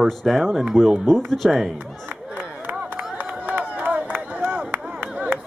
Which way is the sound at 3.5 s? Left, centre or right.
Right.